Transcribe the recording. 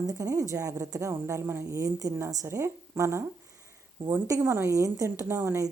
అందుకని జాగ్రత్తగా ఉండాలి. మనం ఏం తిన్నా సరే మన ఒంటికి మనం ఏం తింటున్నాం అనేది.